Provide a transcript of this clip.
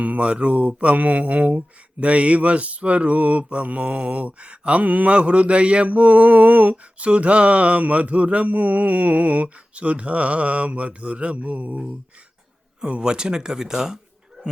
అమ్మ రూపము దైవస్వరూపము, అమ్మ హృదయము సుధా మధురము, సుధా మధురము. వచన కవిత.